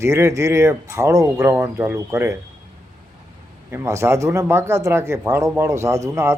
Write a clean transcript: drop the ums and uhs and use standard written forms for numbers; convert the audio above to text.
ધીરે ધીરે ફાળો ઉઘરાવવાનું ચાલુ કરે. એમાં સાધુને બાકાત રાખે, ફાળો બાળો સાધુના.